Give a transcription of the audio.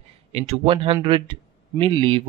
into 100 mV.